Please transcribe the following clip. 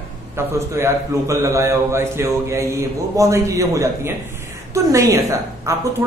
तो आप सोचते हो यार लोकल लगाया होगा इसलिए हो गया, ये वो बहुत सारी चीजें हो जाती हैं। तो नहीं, ऐसा आपको थोड़ा।